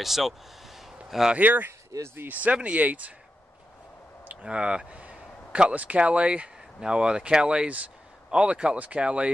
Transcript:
So here is the 78 Cutlass Calais. Now the Calais, all the Cutlass Calais.